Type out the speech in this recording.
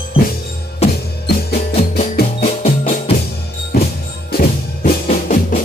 (no speech)